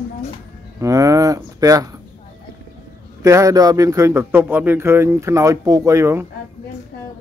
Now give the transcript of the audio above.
ផ្ទះហើយដល់អត់មានឃើញបន្ទប់អត់មានឃើញខ្នើយពូកអីបង។ អត់មានធ្វើ។